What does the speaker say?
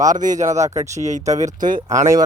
பாரதிய ஜனதா கட்சியை தவிர்த்து அனைவர்.